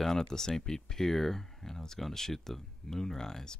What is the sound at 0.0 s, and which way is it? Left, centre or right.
Speech, centre.